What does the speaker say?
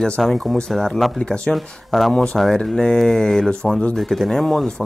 Ya saben cómo instalar la aplicación. Ahora vamos a ver los fondos que tenemos, los fondos.